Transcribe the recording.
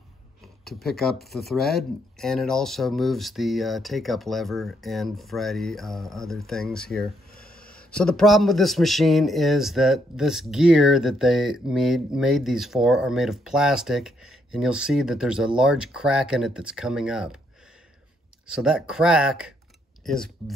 to pick up the thread, and it also moves the take-up lever and variety other things here. So the problem with this machine is that this gear that they made these for are made of plastic, and you'll see that there's a large crack in it that's coming up. So that crack is